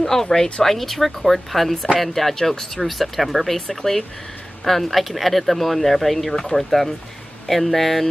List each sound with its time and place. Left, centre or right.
0.0 s speech: centre
2.3 s speech: centre
2.8 s speech: centre